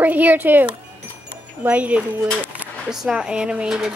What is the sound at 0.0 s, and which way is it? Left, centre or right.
Speech, right.